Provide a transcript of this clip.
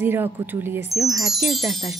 زیرا کوتوله سیاه هرگز دستش.